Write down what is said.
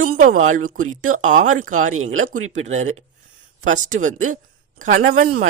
குடும்ப வாழ்வு குறித்து 6 காரியங்களை குறிப்பிடுறாரு. ஃபர்ஸ்ட் கணவன்.